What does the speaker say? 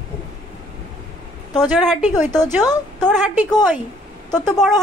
তোজোর হাড্ডি কই? তোজো, তোর হাড্ডি কই? তোর তো বড়।